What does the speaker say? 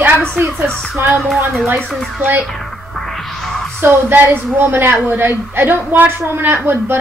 Obviously, it says Smilemore on the license plate. So that is Roman Atwood. I don't watch Roman Atwood, but